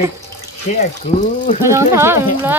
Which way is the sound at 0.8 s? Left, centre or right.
Left.